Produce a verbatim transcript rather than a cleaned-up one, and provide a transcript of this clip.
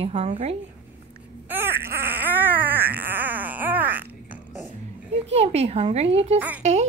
You hungry? You can't be hungry. You just ate.